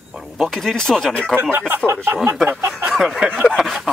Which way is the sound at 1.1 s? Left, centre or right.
Left.